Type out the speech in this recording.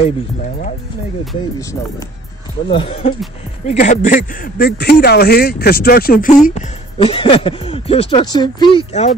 Babies, man. Why you make a baby snowman? But look, we got big Pete out here. Construction Pete. Construction Pete out.